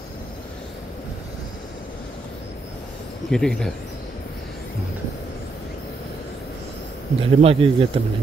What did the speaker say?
Kiri ira. Dari maki kita.